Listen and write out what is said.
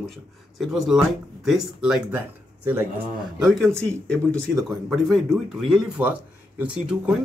Motion. So it was like this, like that. Say like this. Now you can see, able to see the coin. But if I do it really fast, you'll see two coins.